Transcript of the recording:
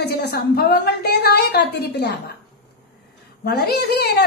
ചില സംഭവങ്ങളുടേതായ കാത്തിരിപ്പിലാവാം. വളരെയധികം.